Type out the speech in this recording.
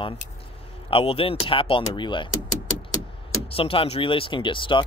On. I will then tap on the relay. Sometimes relays can get stuck.